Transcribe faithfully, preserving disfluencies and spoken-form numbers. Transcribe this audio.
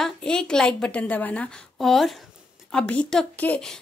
एक like button दबाना और अभी तक के।